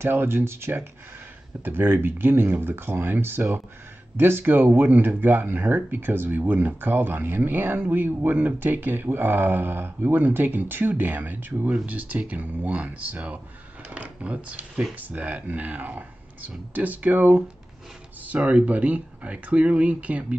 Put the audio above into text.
Intelligence check at the very beginning of the climb. So Disco wouldn't have gotten hurt because we wouldn't have called on him, and we wouldn't have taken 2 damage. We would have just taken 1. So let's fix that now. So Disco, sorry buddy, I clearly can't be